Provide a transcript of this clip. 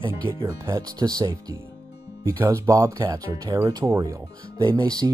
and get your pets to safety. Because bobcats are territorial, they may see